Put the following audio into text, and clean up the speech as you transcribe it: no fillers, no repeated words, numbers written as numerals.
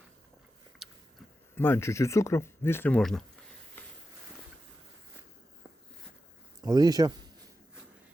Маємо чуть-чуть цукру, їсти можна. Але є ще.